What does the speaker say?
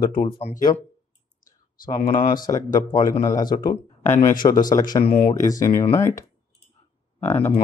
The tool from here. So I'm gonna select the polygonal lasso tool and make sure the selection mode is in unite, and I'm